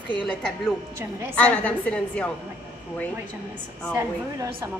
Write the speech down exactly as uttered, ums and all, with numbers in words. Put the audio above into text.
Le tableau J'aimerais ça. À Madame Céline Dion. Oui, oui, j'aimerais ça. Si elle Ah oui. veut, là, ça m'a.